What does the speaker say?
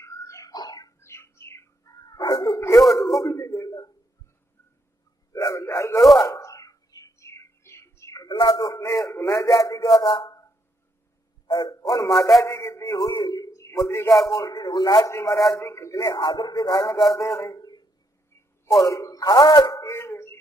तो केवट को भी नहीं देता। जरा विचार करो आप, कितना तो स्नेह सुनय जाति का था। और उन माता जी की दी हुई मुद्रिका को श्री रघुनाथ जी महाराज जी कितने आदर से धारण करते थे। और खास चीज।